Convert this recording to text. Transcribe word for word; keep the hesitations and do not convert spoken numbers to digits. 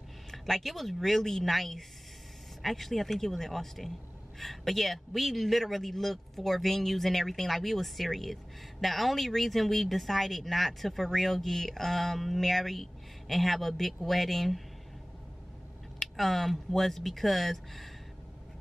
Like, it was really nice. Actually, I think it was in Austin. But yeah, we literally looked for venues and everything. Like, we was serious. The only reason we decided not to for real get um, married and have a big wedding um, was because